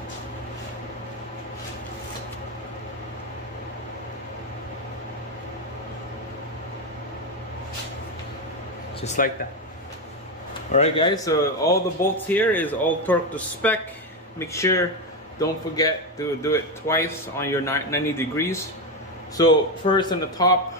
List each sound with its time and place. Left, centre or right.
9.0 s speech: left
10.7 s speech: left